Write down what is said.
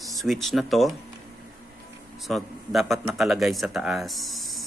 Switch na to. So, dapat nakalagay sa taas.